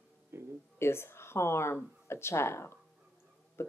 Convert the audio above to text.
is harm a child.